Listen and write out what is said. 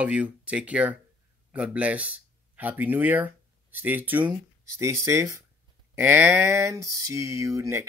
Love you. Take care. God bless. Happy New Year. Stay tuned. Stay safe. And see you next.